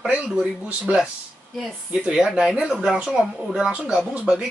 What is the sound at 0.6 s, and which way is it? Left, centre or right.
Speech, right.